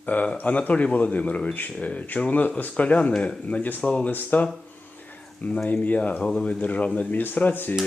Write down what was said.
Анатолій Володимирович, Червоноосколяни надіслали листа на ім'я голови державної адміністрації.